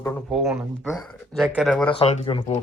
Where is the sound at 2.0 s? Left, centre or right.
Centre.